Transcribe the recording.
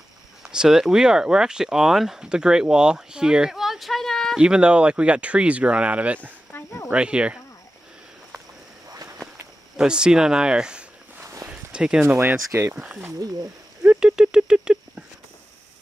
So that we're actually on the Great Wall here. Great Wall of China. Even though like we got trees growing out of it. I know. Right here. But Sina and I are taking in the landscape. Yeah.